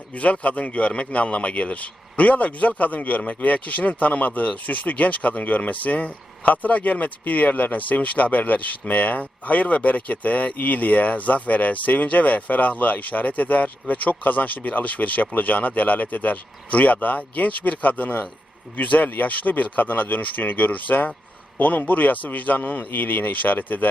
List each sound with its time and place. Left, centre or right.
0.1 s a man's voice: left